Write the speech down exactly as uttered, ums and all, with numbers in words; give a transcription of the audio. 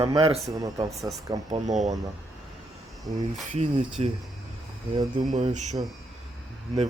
На Мерсі воно там все скомпоновано. У Infiniti, я думаю, що не.